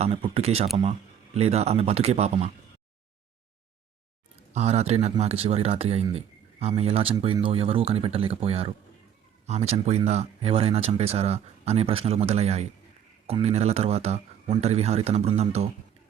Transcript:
ఆమె పుట్టుకే శాపమా? లేదా ఆమె బతుకే పాపమా? ఆ రాత్రే నగ్మాకి చివరి రాత్రి అయింది. ఆమె ఎలా చనిపోయిందో ఎవరూ కనిపెట్టలేకపోయారు. ఆమె చనిపోయిందా? ఎవరైనా చంపేశారా? అనే ప్రశ్నలు మొదలయ్యాయి. కొన్ని నెలల తర్వాత ఒంటరి విహారి తన బృందంతో.